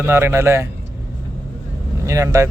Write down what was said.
അറിയണല്ലേ? ഇനി.